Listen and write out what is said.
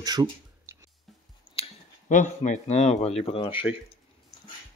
Caoutchouc. Ah, maintenant, on va les brancher.